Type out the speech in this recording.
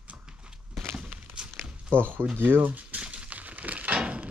Похудел.